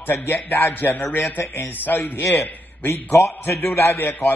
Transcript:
To get that generator inside here. We got to do that there.